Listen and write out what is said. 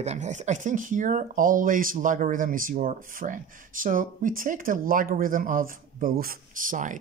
I think here always logarithm is your friend. So we take the logarithm of both sides.